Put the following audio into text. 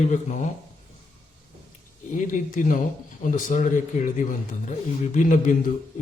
ನಾವು ಈ ರೀತಿ ನಾವು ಒಂದು ಸರಳ ರೇಖೆ ಎಳೆದೀವಿ ಅಂತಂದ್ರೆ ಈ ವಿಭಿನ್ನ ಬಿಂದು.